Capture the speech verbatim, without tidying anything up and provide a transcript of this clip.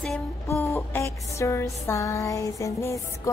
Simple exercise and it's